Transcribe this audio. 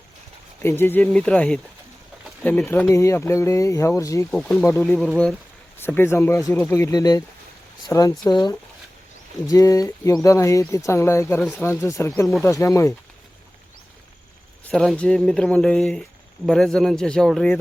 त्यांचे जे मित्र आहेत, त्या मित्रांनीही आपल्याकडे ह्या वर्षी कोकण भाडोलीबरोबर सफेद जांभळ अशी रोपं घेतलेली आहेत. सरांचं जे योगदान आहे ते चांगलं आहे, कारण सरांचं सर्कल मोठं असल्यामुळे सरांचे मित्रमंडळी बऱ्याच जणांची अशी ऑर्डर येत.